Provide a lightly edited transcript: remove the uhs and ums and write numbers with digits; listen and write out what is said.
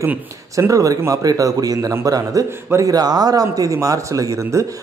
Central வரைக்கும் operate ஆகக்கூடிய இந்த நம்பரானது வருகிற 6ஆம் தேதி மார்ச்சில் இருந்து.